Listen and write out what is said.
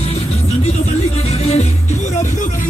Santito Palito, puro.